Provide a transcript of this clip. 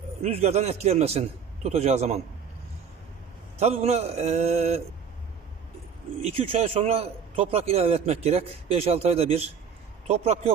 Rüzgardan etkilenmesin tutacağı zaman. Tabi buna 2-3 ay sonra toprak ilave etmek gerek. 5-6 ayda bir. Toprak yok.